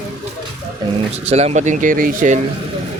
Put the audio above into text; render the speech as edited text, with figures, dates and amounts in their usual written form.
Salamat din kay Rachel.